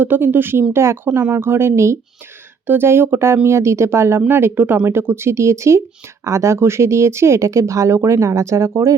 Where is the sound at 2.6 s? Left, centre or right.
Right.